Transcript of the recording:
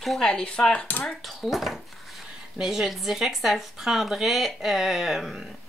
Pour aller faire un trou. Mais je dirais que ça vous prendrait